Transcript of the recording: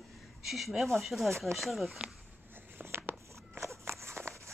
Şişmeye başladı arkadaşlar, bakın.